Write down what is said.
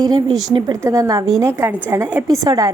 ഭീഷണിപ്പെടുത്തുന്ന നവീനെ കാണിച്ചാണ് എപ്പിസോഡ്.